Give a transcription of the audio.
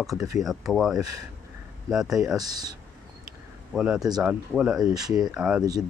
في الطوائف. لا تيأس ولا تزعل ولا أي شيء، عادي جدا.